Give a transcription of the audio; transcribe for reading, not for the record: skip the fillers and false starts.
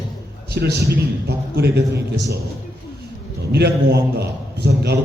7월 11일 박근혜 대통령께서 밀양공항과 부산 가도.